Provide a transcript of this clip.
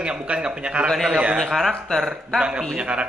Bukan nggak punya karakter. Bukan yang nggak punya karakter, tapi Bukan nggak punya karakter.